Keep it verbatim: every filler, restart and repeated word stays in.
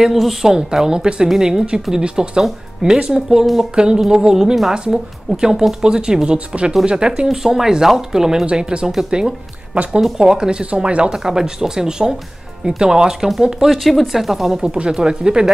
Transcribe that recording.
Menos o som, tá? Eu não percebi nenhum tipo de distorção, mesmo colocando no volume máximo, o que é um ponto positivo. Os outros projetores até têm um som mais alto, pelo menos é a impressão que eu tenho, mas quando coloca nesse som mais alto acaba distorcendo o som. Então eu acho que é um ponto positivo de certa forma para o projetor aqui V P dez.